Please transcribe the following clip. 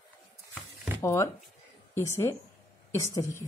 और इसे इस तरीके।